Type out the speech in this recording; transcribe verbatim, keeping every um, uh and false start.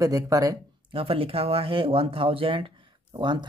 पे देख पा रहे हैं यहाँ पर लिखा हुआ है one thousand one.